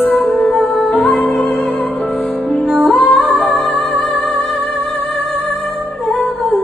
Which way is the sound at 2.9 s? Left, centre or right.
Left.